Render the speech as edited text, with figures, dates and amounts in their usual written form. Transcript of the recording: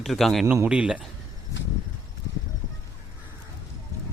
இருக்காங்க, இன்னும் முடியல.